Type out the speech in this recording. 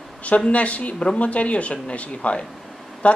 সন্ন্যাসী, ব্রহ্মচারীও সন্ন্যাসী হয়।